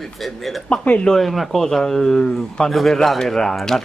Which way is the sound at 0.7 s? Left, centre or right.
Left.